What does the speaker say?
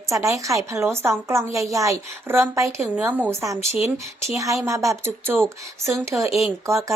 จะได้ไข่พะโล้2กล่องใหญ่ๆ รวมไปถึงเนื้อหมู 3 ชิ้นที่ให้มาแบบจุกๆ ซึ่งเธอเองก็